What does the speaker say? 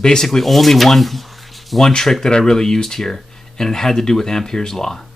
Basically only one trick that I really used here, and it had to do with Ampere's law.